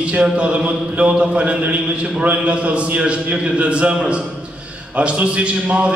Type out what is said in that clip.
Sinqerta dhe më të plota falënderime që burojnë nga thellësia e shpirtit dhe zemrës. Ashtu siç i madhi.